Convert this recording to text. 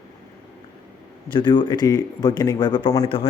যদিও এটি বৈজ্ঞানিকভাবে প্রমাণিত হয়।